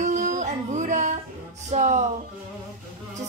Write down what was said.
Lulu and Buddha. So just.